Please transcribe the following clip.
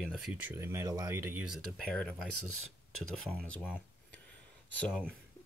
In the future, they might allow you to use it to pair devices to the phone as well. So.